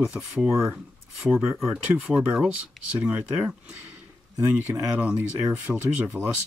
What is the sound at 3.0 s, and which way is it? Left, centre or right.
Speech, centre.